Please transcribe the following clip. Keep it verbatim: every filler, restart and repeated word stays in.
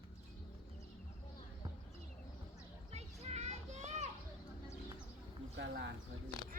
มีตลาดพอดี